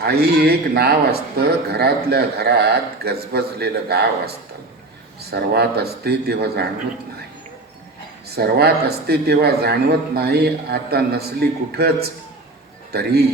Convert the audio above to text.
आई एक नाव असतं, घरातल्या घरात गजबजलेलं गाव असतं. सर्वात असते तेव्हा जाणवत नाही, सर्वात असते तेव्हा जाणवत नाही. आता नसली कुठंच तरी.